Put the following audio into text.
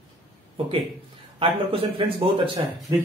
Okay, 8 number question friends बहुत अच्छा है।